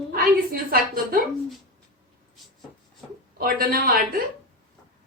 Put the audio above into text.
Hangisini sakladım? Orada ne vardı?